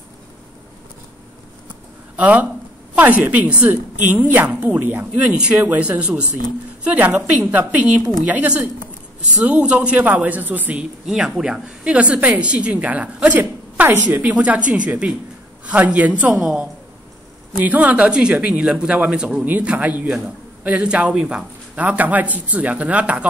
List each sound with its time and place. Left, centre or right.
2.1 s a woman's voice: centre
11.1 s a woman's voice: centre
17.6 s a woman's voice: centre